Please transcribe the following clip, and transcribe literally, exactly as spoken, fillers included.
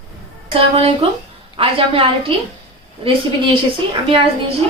আসসালামু আলাইকুম। আজ আমি আরেকটি রেসিপি নিয়ে এসেছি। আমি আজ নিয়ে এসেছি।